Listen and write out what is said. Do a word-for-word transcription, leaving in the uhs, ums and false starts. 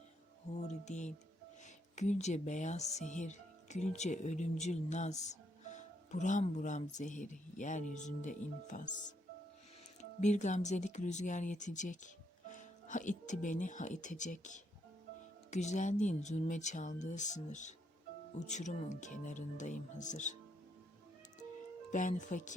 Huri değil, gülce beyaz sihir, gülce ölümcül naz, buram buram zehir, yeryüzünde infaz. Bir gamzelik rüzgar yetecek, ha itti beni ha itecek. Güzelliğin zulme çaldığı sınır, uçurumun kenarındayım Hızır. Ben fakir.